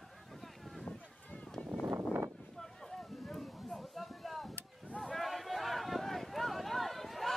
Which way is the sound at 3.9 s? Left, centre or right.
Centre.